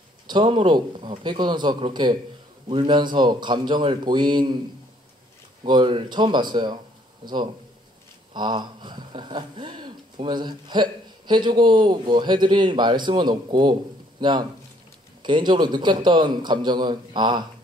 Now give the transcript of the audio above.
처음으로 페이커 선수가 그렇게 울면서 감정을 보인 걸 처음 봤어요. 그래서 아 보면서 해주고 뭐 해드릴 말씀은 없고 그냥 개인적으로 느꼈던 감정은 아.